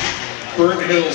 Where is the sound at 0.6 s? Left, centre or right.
Centre.